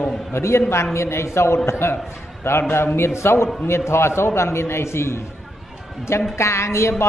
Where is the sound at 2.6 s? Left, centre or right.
Left.